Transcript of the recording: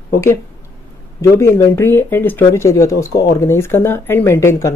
Okay, जो भी inventory and storage area होता है उसको ऑर्गेनाइज करना एंड मेंटेन करना।